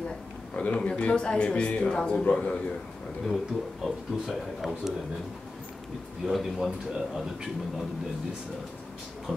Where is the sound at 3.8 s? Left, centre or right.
Centre.